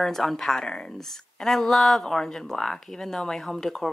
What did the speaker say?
On patterns. And I love orange and black, even though my home decor